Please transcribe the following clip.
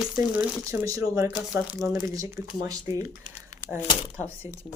İstemiyorum. İç çamaşır olarak asla kullanılabilecek bir kumaş değil. Tavsiye etmiyorum.